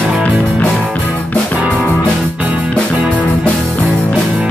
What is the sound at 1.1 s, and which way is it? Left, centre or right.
Music, left.